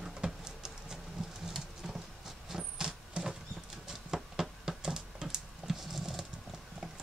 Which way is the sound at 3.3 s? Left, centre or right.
Centre.